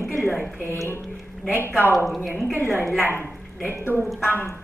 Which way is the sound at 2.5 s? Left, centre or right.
Left.